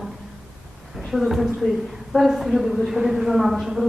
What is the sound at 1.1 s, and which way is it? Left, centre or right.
A woman's voice, centre.